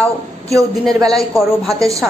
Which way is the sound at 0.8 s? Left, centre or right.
Centre.